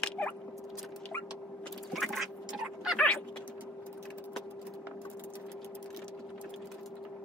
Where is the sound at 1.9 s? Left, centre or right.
Centre.